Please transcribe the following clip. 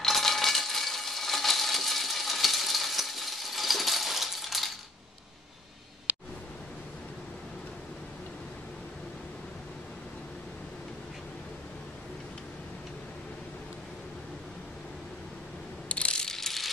(no speech)